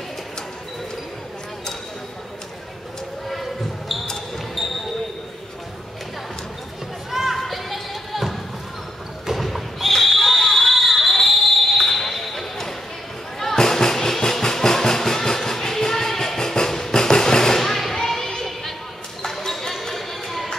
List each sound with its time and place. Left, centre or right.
3.9 s basketball bounce: centre
7.1 s children playing: centre
7.3 s music: centre
9.3 s basketball bounce: centre
13.6 s train: centre
14.4 s music: centre
19.2 s basketball bounce: centre